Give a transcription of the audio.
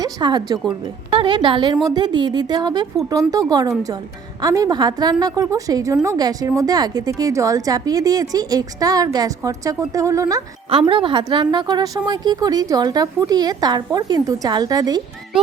সাহায্য করবে। এবারে ডালের মধ্যে দিয়ে দিতে হবে ফুটন্ত গরম জল। আমি ভাত রান্না করব সেই জন্য গ্যাসের মধ্যে আগে থেকে জল চাপিয়ে দিয়েছি, এক্সট্রা আর গ্যাস খরচা করতে হলো না। আমরা ভাত রান্না করার সময় কি করি, জলটা ফুটিয়ে তারপর কিন্তু চালটা দেই। তো।